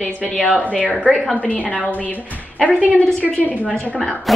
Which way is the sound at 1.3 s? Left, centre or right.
Left.